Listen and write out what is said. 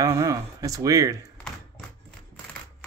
I don't know. It's weird.